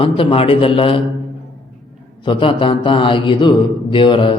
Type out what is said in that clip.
ಸ್ವಂತ ಮಾಡಿದಲ್ಲ, ಸ್ವತಃ ತಾಂತ ಆಗಿದು ದೇವರ.